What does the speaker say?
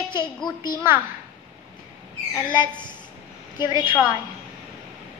Cikgu Timah. And let's give it a try.